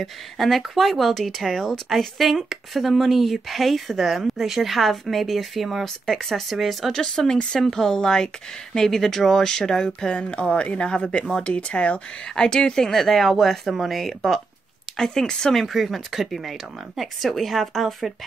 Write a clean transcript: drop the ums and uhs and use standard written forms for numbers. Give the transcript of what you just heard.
And they're quite well detailed. I think for the money you pay for them, they should have maybe a few more accessories, or just something simple like maybe the drawers should open, or, you know, have a bit more detail. I do think that they are worth the money, but I think some improvements could be made on them. Next up we have Alfred.